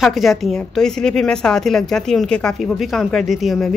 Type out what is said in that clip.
थक जाती हैं, तो इसलिए फिर मैं साथ ही लग जाती हूँ उनके, काफ़ी वो भी काम कर देती हूँ, मैं भी।